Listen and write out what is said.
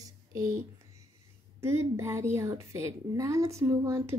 A good baddie outfit. Now let's move on to